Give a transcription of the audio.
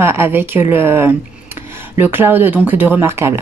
Avec le cloud donc de Remarkable.